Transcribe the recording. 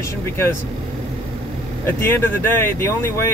Because at the end of the day, the only way